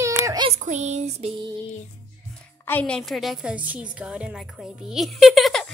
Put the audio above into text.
Here is Queen's Bee. I named her that because she's golden like Queen Bee.